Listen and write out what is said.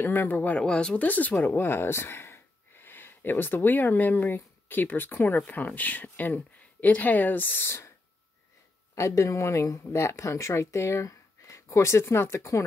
Remember what it was. Well, this is what it was. It was the We Are Memory Keepers corner punch, and it has, I'd been wanting that punch right there. Of course, it's not the corner.